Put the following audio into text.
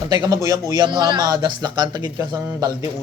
Antay ka mag-uyab-uyab ha, madaslakan ta gid ka sang balde.